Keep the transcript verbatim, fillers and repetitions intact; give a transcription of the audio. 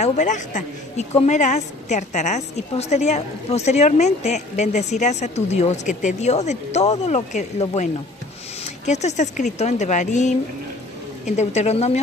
Uberajta, y comerás, te hartarás, y posterior, posteriormente bendecirás a tu Dios que te dio de todo lo que lo bueno. Que esto está escrito en Devarim, en Deuteronomio.